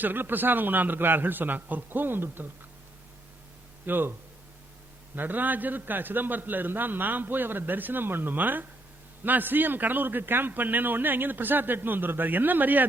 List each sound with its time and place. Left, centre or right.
0.0 s a man's voice: right
3.8 s a man's voice: right
5.1 s a man's voice: right